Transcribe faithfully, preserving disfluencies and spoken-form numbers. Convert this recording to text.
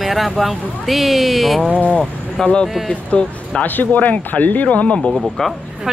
Merah bawang putih. Oh, kalau begitu nasi goreng 발리로 한번 먹어볼까?